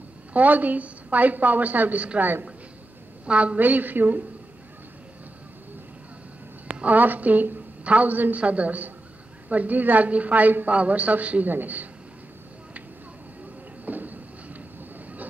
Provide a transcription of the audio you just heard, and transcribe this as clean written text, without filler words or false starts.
All these five powers I have described are very few of the thousands others, but these are the five powers of Sri Ganesh.